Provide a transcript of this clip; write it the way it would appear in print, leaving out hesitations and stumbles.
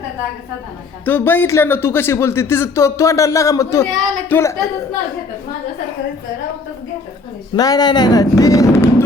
अगं साधना का. तू बघितलं ना तू कशी बोलते, तिचं तो तोंडाला लागा मग तू कोणी आलं की तुला त्याचंच नाव घेतात, माझ्यासारखं राऊतच घेतात कोणी. नाही नाही नाही नाही, ती.